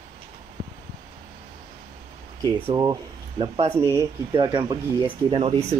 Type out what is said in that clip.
Okay, so lepas ni kita akan pergi SK Danau Desa.